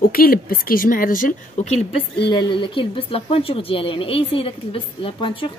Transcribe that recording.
وكيلبس، كيجمع الرجل وكيلبس la pointure ديالها، يعني اي سيده كتلبس la pointure.